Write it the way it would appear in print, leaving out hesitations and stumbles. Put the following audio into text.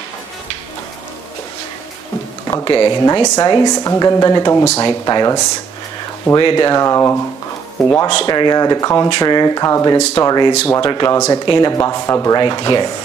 Okay, nice size. Ang ganda nitong mosaic tiles with wash area, the counter, cabinet storage, water closet, and a bathtub right here.